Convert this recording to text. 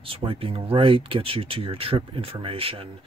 Swiping right gets you to your trip information.